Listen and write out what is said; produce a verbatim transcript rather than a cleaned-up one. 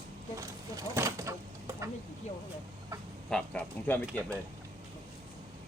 จะจะเขา มันไม่กี่เที่ยวเท่าไหร่ ครับครับลุงชวนไปเก็บเลย